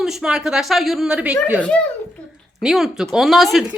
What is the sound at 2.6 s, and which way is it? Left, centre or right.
Speech, centre.